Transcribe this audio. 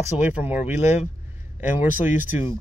Away from where we live, and we're so used to